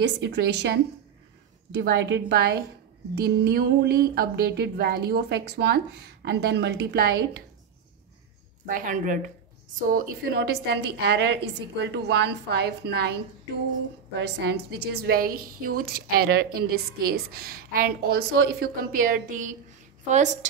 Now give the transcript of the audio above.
This iteration divided by the newly updated value of x1 and then multiply it by 100. So if you notice, then the error is equal to 1592%, which is very huge error in this case. And also if you compare the first